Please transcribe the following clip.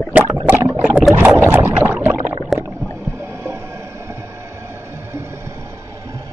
(no speech)